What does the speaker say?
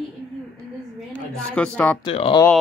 Let's go stop the. Oh.